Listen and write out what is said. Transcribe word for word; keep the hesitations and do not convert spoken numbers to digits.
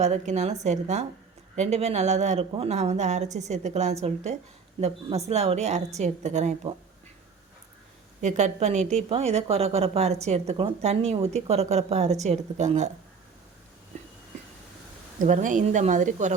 வதக்கினாலும் சரி தான், ரெண்டுமே நல்லா தான் இருக்கும். நான் வந்து அரைச்சி சேர்த்துக்கலாம்னு சொல்லிட்டு இந்த மசாலாவோடய அரைச்சி எடுத்துக்கிறேன். இப்போ இதை கட் பண்ணிவிட்டு இப்போ இதை கொர கொரப்பாக அரைச்சி எடுத்துக்கணும். தண்ணி ஊற்றி கொர கொரப்பாக அரைச்சி எடுத்துக்கோங்க. இது பாருங்கள், இந்த மாதிரி கொர.